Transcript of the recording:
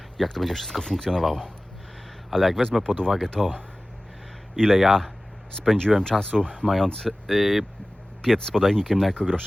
Jak to będzie wszystko funkcjonowało. Ale jak wezmę pod uwagę to, ile ja spędziłem czasu mając piec z podajnikiem na ekogroszy.